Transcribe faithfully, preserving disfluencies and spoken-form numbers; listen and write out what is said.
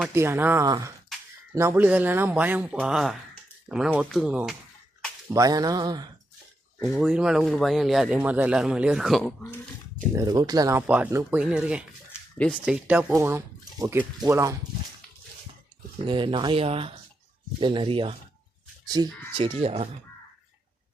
மாட்டியானா நம்மளுக்கு இல்லைன்னா பயம்ப்பா, நம்மனா ஒத்துக்கணும். பயம்னா உங்கள் உயிர் மேலே உங்களுக்கு பயம் இல்லையா, அதே மாதிரி தான் எல்லார் மேலேயும் இருக்கும். இந்த ரோட்டில் நான் பாட்டுன்னு போயின்னு இருக்கேன். அப்படியே ஸ்ட்ரைட்டாக போகணும். ஓகே போகலாம். இங்கே நாயா இல்லை நரியா? சி செடியா?